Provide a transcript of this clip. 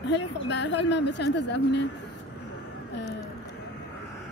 ولی خب به هر حال من به چند تا زبون.